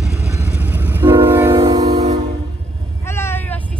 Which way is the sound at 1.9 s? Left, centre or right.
Right.